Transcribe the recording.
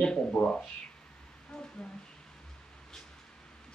Nipple brush. Oh, brush.